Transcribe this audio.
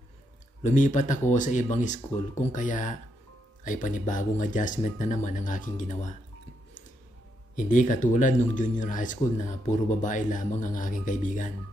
Lumipat ako sa ibang school kung kaya ay panibagong adjustment na naman ang aking ginawa. Hindi katulad nung junior high school na puro babae lamang ang aking kaibigan.